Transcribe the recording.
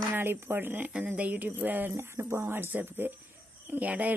நாளைக்கு போடுறேன். அந்த யூடியூப் அனுப்புவோம் வாட்ஸ்அப்புக்கு. இடம்.